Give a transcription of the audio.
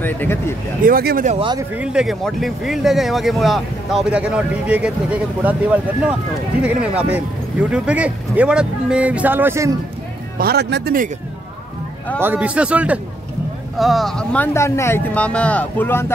එක තියෙන්නේ. ඒ වගේම දැන් ඔයාගේ ෆීල්ඩ් එකේ මොඩලින් ෆීල්ඩ් එක, ඒ වගේම ඔයා තව අපි දකිනවා ටීවී එකෙත් එක එක ගොඩක් දේවල් කරනවා. ටීවී එකේ නෙමෙයි, අපේ YouTube එකේ. ඒවටත් මේ විශාල වශයෙන් පහරක් නැද්ද මේක? ඔයාගේ බිස්නස් වලට? මන් දන්නේ නැහැ. ඉතින් මම පුළුවන්.